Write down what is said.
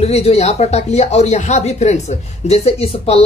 जो यहाँ पर टाक लिया और यहाँ भी फ्रेंड्स जैसे इस पल्ला।